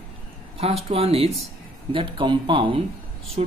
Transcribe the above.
First one is that compound should